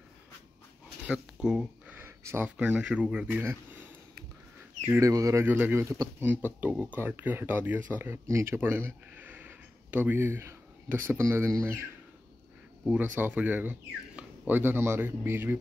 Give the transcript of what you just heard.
छत को साफ़ करना शुरू कर दिया है। कीड़े वगैरह जो लगे हुए थे उन पत्तों को काट के हटा दिया सारे नीचे पड़े हुए। तो अब ये 10 से 15 दिन में पूरा साफ़ हो जाएगा। और इधर हमारे बीज भी।